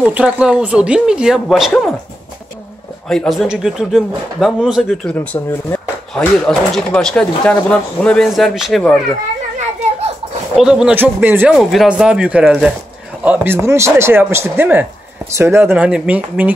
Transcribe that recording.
Oturaklı havuz o değil miydi ya? Bu başka mı? Hayır, az önce götürdüğüm, ben bunu da götürdüm sanıyorum ya. Hayır, az önceki başkaydı. Bir tane buna benzer bir şey vardı. O da buna çok benziyor ama o biraz daha büyük herhalde. Biz bunun için de şey yapmıştık değil mi? Söyle adını, hani minik.